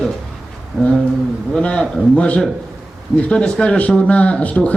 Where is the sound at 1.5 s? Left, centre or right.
Centre.